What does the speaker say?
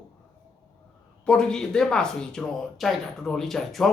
ပေါ်တူဂီအသင်းမှာဆိုရင်ကျွန်တော်ကြိုက်တာတော်တော်လေးကြိုက်တယ်။ Joao